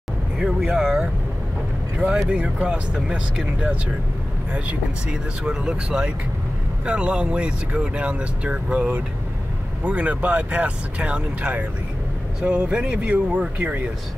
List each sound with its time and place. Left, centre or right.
0.4 s speech: centre